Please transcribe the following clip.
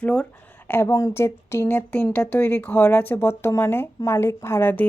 Floor এবং যে টিনের তিনটা তৈরি ঘর আছে বর্তমানে মালিক ভাড়া দিয়ে।